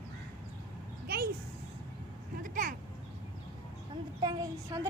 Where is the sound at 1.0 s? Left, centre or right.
Right.